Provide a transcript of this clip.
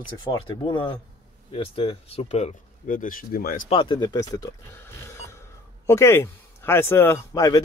Foarte bună, este super, vedeți și din mai în spate, de peste tot. Ok, hai să mai vedem.